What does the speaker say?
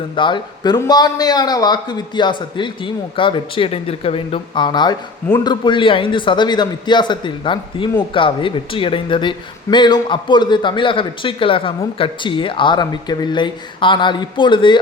இருந்தால் பெரும்பான்மையான வாக்கு வித்தியாசத்தில் திமுக வெற்றியடைந்திருக்க வேண்டும். ஆனால் 3.5% வித்தியாசத்தில் தான் திமுகவே வெற்றியடைந்தது. மேலும் அப்பொழுது தமிழக வெற்றிக் கழகமும் கட்சியே ஆரம்பிக்கவில்லை. ஆனால் இப்பொழுது